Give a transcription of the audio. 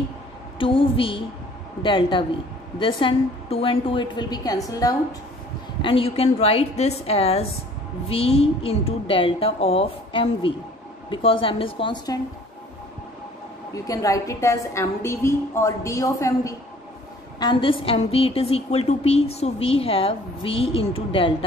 2V delta V. This and 2 and 2, it will be cancelled out, and you can write this as V into delta of MV, because M is constant. You can write it as MdV or D of MV, and this MV, it is equal to P, so we have V into delta.